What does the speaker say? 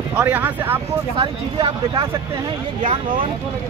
और यहाँ से आपको सारी चीज़ें आप दिखा सकते हैं। ये ज्ञान भवन।